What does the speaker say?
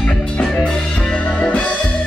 (no speech)